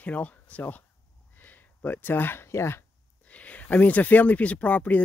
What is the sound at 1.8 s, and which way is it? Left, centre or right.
Speech, left.